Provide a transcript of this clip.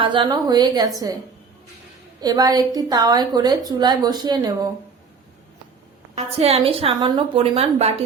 সাজানো হয়ে গেছে। এবার একটি তাওয়ায় করে চুলায় বসিয়ে নেব। আছে আমি সামান্য পরিমাণ বাটি।